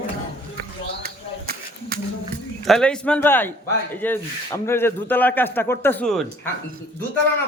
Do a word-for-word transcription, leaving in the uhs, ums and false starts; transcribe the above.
তাহলে ইসমাইল ভাই, ভাই। এই যে আমরা যে দুতলার কাজটা করতেছুন, হ্যাঁ, দুতলা না।